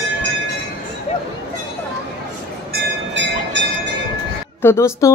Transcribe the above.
तो दोस्तों,